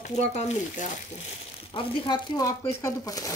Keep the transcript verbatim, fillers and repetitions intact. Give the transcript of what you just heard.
पूरा काम मिलता है आपको। अब दिखाती हूँ आपको इसका दुपट्टा।